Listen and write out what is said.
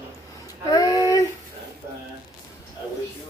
Hey. I'm fine. I wish you.